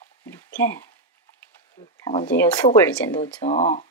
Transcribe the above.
이렇게 하고 이제 이 속을 이제 놓죠.